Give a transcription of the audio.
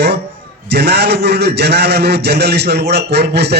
జనాలను జర్నలిస్టులను కూడా కోల్పోస్తే.